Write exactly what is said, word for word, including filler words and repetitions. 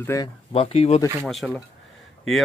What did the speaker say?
हैं। बाकी वो देखें माशाल्लाह। ये।